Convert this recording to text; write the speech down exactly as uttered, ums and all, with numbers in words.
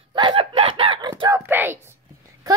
Toothpaste.